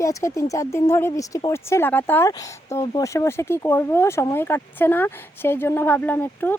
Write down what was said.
আজকে 3-4 দিন ধরে বৃষ্টি পড়ছে লাগাতার, তো বসে বসে কি করব, সময় কাটছে না, সেই জন্য ভাবলাম একটু।